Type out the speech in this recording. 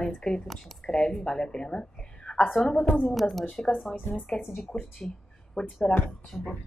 É inscrito, te inscreve, vale a pena. Aciona o botãozinho das notificações e não esquece de curtir. Vou te esperar curtir um pouquinho.